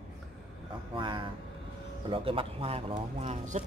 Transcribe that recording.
Đó, hoa của nó, cái mặt hoa của nó hoa rất.